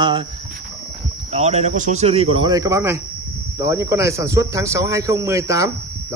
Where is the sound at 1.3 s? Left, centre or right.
Right.